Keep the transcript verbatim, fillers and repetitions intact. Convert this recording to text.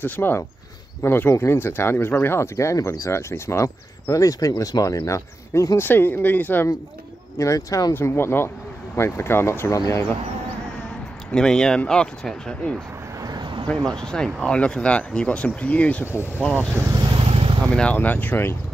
To smile. When I was walking into town, it was very hard to get anybody to actually smile, but at least people are smiling now. And you can see these, um, you know, towns and whatnot. Wait for the car not to run me over. The um, architecture is pretty much the same. Oh, look at that. You've got some beautiful blossoms coming out on that tree.